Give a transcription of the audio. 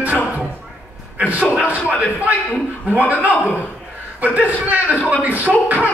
Temple. And so that's why they're fighting one another. But this man is going to be so